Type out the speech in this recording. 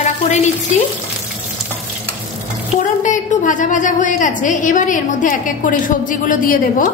করে নিচ্ছি। ফোড়নটা একটু ভাজা ভাজা হয়ে গেছে। এবারে এর মধ্যে এক এক করে সবজিগুলো দিয়ে দেব।